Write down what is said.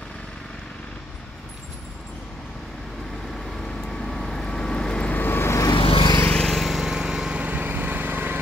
(no speech)